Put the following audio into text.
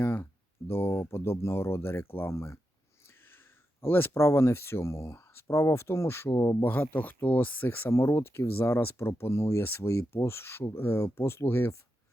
До подобного роду реклами. Але справа не в цьому. Справа в тому, що багато хто з цих самородків зараз пропонує свої послуги.